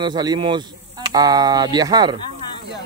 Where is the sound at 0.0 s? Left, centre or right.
Centre.